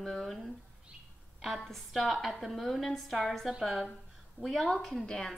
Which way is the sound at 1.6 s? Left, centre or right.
Centre.